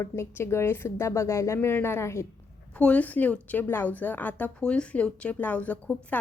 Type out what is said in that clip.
नेकचे गळेसुद्धा बघायला मिळणार आहेत. फुल स्लीवचे ब्लाउज. आता फुल स्लीवचे ब्लाउज खूप.